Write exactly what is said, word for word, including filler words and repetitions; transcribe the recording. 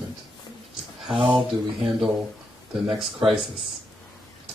How do we handle the next crisis?